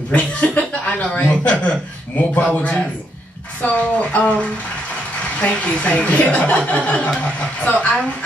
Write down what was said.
I know, right? More power to you. So, thank you, thank you. So I'm.